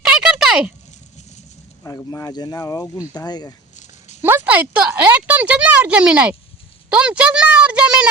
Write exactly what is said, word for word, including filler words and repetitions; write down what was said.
काय करताय? अगं, माझ्या नावावर गुंठा आहे का? मस्त आहे. तो- ए, तुमच्याच नावावर जमीन आहे, तुमच्याच नावावर जमीन.